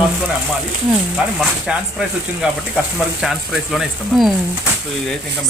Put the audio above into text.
లోనే అమ్మాలి, కానీ మనకు ఛాన్స్ ప్రైస్ వచ్చింది కాబట్టి కస్టమర్ కి ఛాన్స్ ప్రైస్ లోనే ఇస్తున్నాం. సో ఇదైతే ఇంకా.